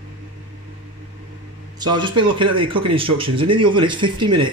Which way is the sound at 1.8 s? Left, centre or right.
Centre.